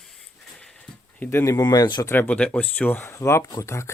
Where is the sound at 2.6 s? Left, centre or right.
Left.